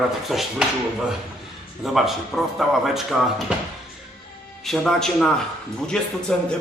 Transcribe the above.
Ktoś zwrócił uwagę. Zobaczcie, prosta ławeczka. Siadacie na 20 cm.